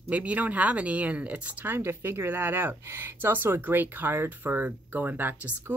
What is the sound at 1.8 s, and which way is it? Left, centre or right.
Speech, right.